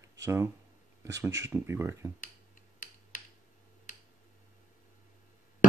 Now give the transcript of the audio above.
So this one shouldn't be working.